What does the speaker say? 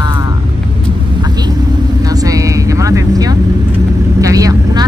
Aquí nos llamó la atención que había una